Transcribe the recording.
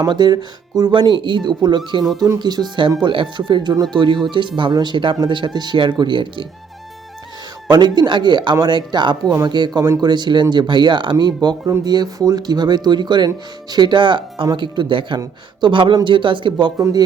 আমাদের কুরবানি ঈদ উপলক্ষে নতুন কিছু স্যাম্পল অ্যাপশপের জন্য তৈরি হচ্ছে, ভাবলাম সেটা আপনাদের সাথে শেয়ার করি আর কি। অনেকদিন আগে আমার একটা আপু আমাকে কমেন্ট করেছিলেন যে ভাইয়া আমি বক্রম দিয়ে ফুল কিভাবে তৈরি করেন সেটা আমাকে একটু দেখান। তো ভাবলাম যেহেতু আজকে বক্রম দিয়ে